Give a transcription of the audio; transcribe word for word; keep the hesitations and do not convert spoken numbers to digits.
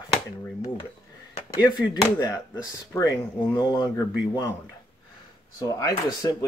And remove it. If you do that, the spring will no longer be wound. So I just simply